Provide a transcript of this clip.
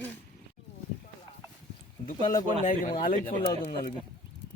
दुकानला कोण नाही की मग आलं की फोन लावतो मला.